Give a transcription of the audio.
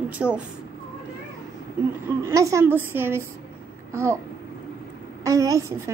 نشوف مثلا. بص يا مس اهو، أنا اسف.